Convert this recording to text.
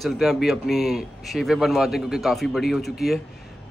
चलते हैं अभी अपनी शेपें बनवाते हैं क्योंकि काफ़ी बड़ी हो चुकी है।